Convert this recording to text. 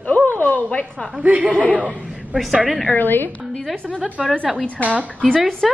Oh, White Claw. Thank you. We're starting early. These are some of the photos that we took. These are so